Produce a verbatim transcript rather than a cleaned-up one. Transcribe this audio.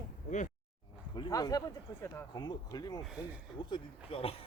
오케이. 걸리면 다 세 번째 컷이야 다. 걸리면 공 없어질 줄 알아.